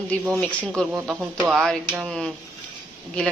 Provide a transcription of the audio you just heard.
দিব, মিক্সিং করব, তখন তো আর একদম গিলা।